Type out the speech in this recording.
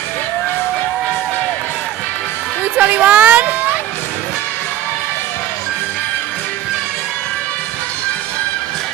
321.